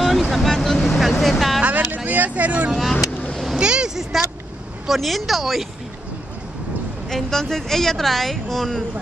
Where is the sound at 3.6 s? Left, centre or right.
Right.